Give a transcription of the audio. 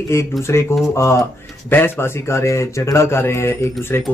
एक दूसरे को बहसबाजी कर रहे हैं, झगड़ा कर रहे हैं, एक दूसरे को।